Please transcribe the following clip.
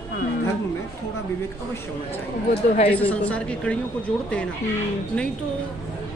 धर्म में थोड़ा विवेक अवश्य होना चाहिए। वो तो है ही, बिल्कुल। जैसे संसार की कड़ियों को जोड़ते हैं ना, नहीं तो।